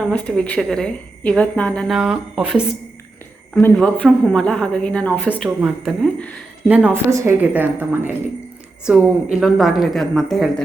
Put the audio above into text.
ನಮಸ್ತೆ ವೀಕ್ಷಕರೇ, ಇವತ್ತು ನಾನು ನನ್ನ office, I mean, work from home ಅಲ್ಲ, ಹಾಗಾಗಿ ನಾನು ಆಫೀಸ್ ಟೂರ್ ಮಾಡ್ತೇನೆ. ನನ್ನ ಆಫೀಸ್ ಹೇಗಿದೆ ಅಂತ ಮನೆಯಲ್ಲಿ. ಸೊ ಇಲ್ಲೊಂದು ಬಾಗಿಲಿದೆ, ಅದು ಮತ್ತೆ ಹೇಳ್ತೇನೆ.